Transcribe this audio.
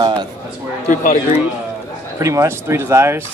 Three Pot of Greed. Pretty much, 3 Desires.